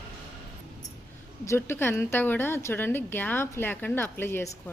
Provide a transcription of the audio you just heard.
జుట్టుకు అంతా కూడా చూడండి గ్యాప్ లేకుండా అప్లై చేసుకోండి.